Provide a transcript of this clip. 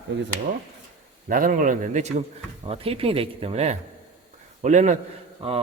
여기서 나가는 걸로 했는데 지금 테이핑이 돼 있기 때문에 원래는